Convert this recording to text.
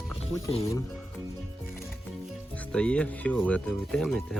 А потім він стає фіолетовий, темний, темний.